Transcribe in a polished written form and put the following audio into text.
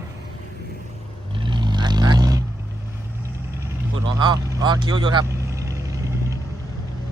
ไปไป คุณของเขารอคิวอยู่ครับ